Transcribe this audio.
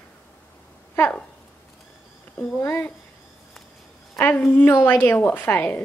Fat, what? I have no idea what fat is.